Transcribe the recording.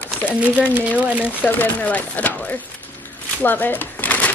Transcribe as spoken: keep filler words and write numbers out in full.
And these are new and they're so good and they're like a dollar. Love it.